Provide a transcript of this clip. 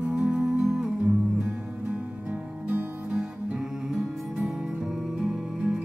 (no speech)